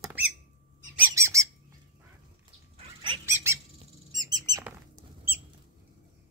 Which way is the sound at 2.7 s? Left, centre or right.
Right.